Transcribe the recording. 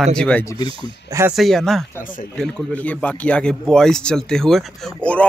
हाँ जी भाई जी बिल्कुल ऐसे ही है ना? बिल्कुल बिल्कुल। ये बाकी आगे बॉयज चलते हुए और।